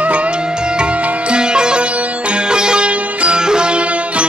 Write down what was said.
(no speech)